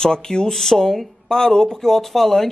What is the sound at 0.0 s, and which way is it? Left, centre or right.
Speech, left.